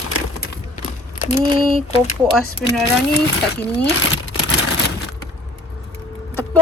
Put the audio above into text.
Ni keropok husband Rara ni kat sini. Tepung.